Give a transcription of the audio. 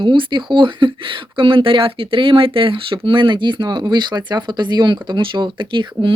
Успіху в коментарях підтримайте, щоб у мене дійсно вийшла ця фотозйомка, тому що в таких